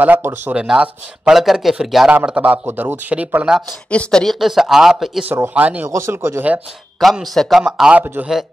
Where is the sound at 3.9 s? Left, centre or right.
Centre.